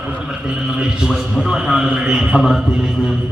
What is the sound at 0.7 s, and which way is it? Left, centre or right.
A man's voice, centre.